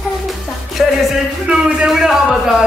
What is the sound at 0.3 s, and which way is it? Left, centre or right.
Music, centre.